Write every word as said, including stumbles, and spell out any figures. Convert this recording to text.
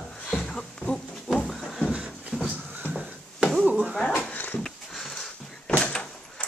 Oh, ooh, ooh. Ooh.